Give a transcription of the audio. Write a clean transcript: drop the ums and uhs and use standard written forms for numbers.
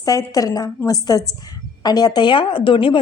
आहेत तर ना मस्तच. आणि आता या दोन्ही.